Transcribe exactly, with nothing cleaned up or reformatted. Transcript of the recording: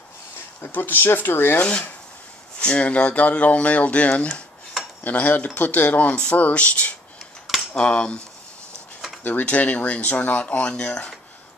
I put the shifter in and I got it all nailed in, and I had to put that on first. Um, the retaining rings are not on there.